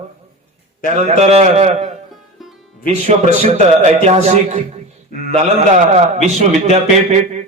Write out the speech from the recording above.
त्यानंतर विश्वप्रसिद्ध ऐतिहासिक नालंदा विश्वविद्यापीठ.